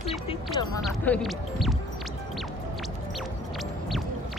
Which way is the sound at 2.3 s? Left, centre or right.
Centre.